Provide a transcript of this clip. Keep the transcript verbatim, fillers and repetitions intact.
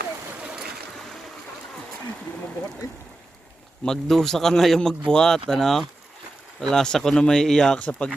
Magdusa ka ngayon magbuhat, ano? Walasa ko na may iyak sa pag.